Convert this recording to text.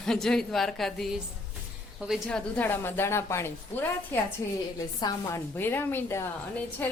જય દ્વારકાધીશ. હવે જ્યાં દુધાળામાં દાણા પાણી પૂરા થયા છે એટલે સામાન ભર્યા મીંડા અને.